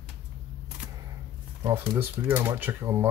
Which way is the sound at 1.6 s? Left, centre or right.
Centre.